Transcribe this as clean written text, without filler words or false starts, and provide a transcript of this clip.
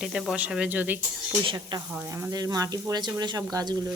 মাটিতে বসাবে যদি পুঁই শাকটা হয়। আমাদের মাটি পড়েছে বলে সব গাছগুলো।